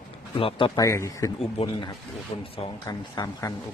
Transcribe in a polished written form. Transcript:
รอบต่อไปก็สิขึ้นอุบลนะครับ อุบลสองคัน สามคัน